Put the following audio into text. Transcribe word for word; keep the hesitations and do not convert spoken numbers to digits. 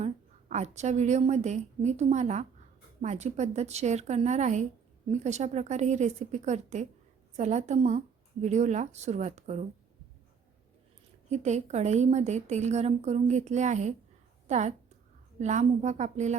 आजच्या व्हिडिओमध्ये मी तुम्हाला माझी पद्धत शेअर करणार आहे, मी कशाप्रकारे ही रेसिपी करते. चला तर मग व्हिडिओला सुरुवात करू. इथे कढईमध्ये तेल गरम करून घेतले आहे. त्यात लांब उभा कापलेला.